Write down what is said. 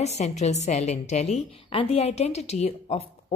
Central cell in Delhi and the identity of